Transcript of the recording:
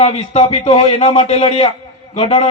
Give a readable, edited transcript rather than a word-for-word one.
વિસ્થાપિતો હોય એના માટે લડ્યા. કડાણા.